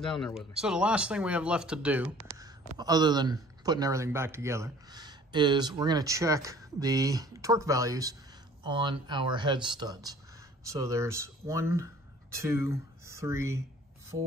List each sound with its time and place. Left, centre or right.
0.0 s a man's voice: centre